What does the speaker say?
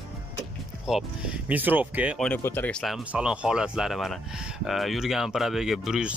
Xo'p, мясорубка, oyna ko'targichlarimiz, salon holatlari mana. Yurgan пробег i.